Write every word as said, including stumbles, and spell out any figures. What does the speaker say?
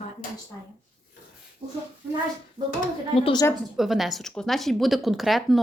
Не читає. Бо що вона ж балкону кидає. Ну то вже, Ванесочко, значить, буде конкретно.